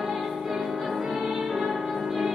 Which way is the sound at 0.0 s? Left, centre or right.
Centre.